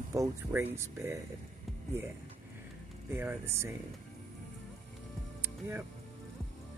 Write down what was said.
Both raised bed. Yeah, they are the same. Yep.